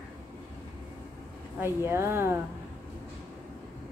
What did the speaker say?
Ayan.